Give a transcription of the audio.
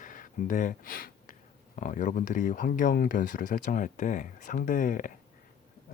근데 여러분들이 환경 변수를 설정할 때 상대